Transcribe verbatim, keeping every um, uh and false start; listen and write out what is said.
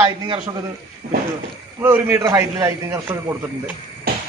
Lightning കണക്ഷനൊക്കെ നമ്മൾ ഒരു metre ഹൈറ്റിൽ ലൈറ്റിനിങ് കണക്ഷനൊക്കെ കൊടുത്തിട്ടുണ്ട്.